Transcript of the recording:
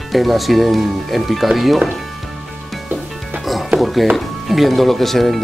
En así en picadillo, porque viendo lo que se vende.